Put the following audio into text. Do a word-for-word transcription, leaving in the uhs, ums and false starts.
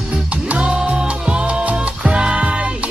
No more crying.